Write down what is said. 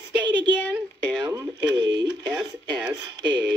State again. Massa.